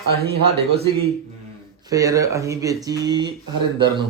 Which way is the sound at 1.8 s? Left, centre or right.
Centre.